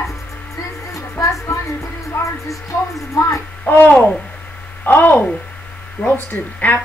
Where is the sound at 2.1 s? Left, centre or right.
Left.